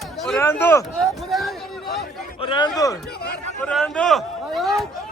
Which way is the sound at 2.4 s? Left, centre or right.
Centre.